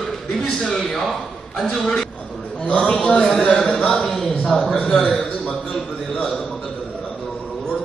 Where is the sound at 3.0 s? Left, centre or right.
Centre.